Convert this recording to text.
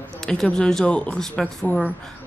Ik heb sowieso respect voor.